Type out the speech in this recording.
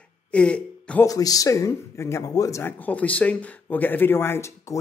Hopefully soon, I can get my words out, hopefully soon we'll get a video out going.